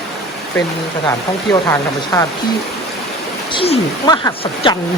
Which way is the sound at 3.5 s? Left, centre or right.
Centre.